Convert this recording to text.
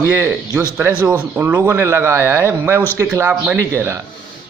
ये जो इस तरह से उन लोगों ने लगाया है, मैं उसके खिलाफ मैं नहीं कह रहा।